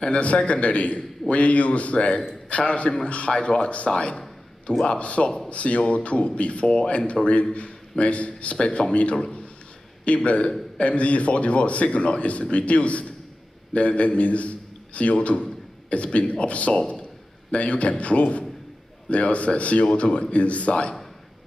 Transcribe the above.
And secondly, we use calcium hydroxide to absorb CO2 before entering mass spectrometer. If the MZ44 signal is reduced, then that means CO2 has been absorbed. Then you can prove there's a CO2 inside.